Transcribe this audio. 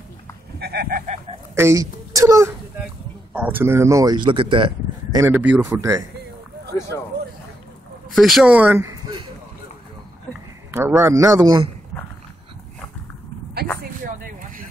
A Tilla. Alton, Illinois. Look at that. Ain't it a beautiful day? Fish on. Fish on. All right, another one. I can stand here all day watching.